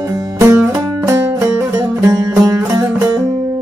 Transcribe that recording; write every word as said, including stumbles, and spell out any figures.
(no speech)